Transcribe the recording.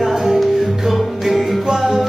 คงดีกว่า